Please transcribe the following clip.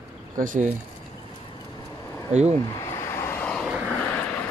Kasi, ayun.